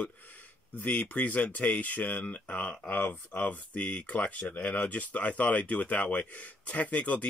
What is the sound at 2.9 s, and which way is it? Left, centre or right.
Speech, left.